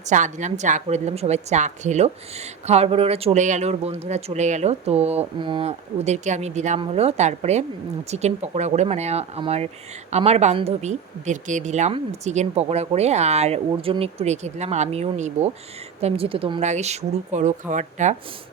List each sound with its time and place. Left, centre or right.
0.1 s speech: right